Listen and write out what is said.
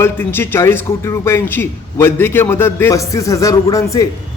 340 कोटी रुपयांची वैद्यकीय मदत देत 35,000 रुग्णांचे.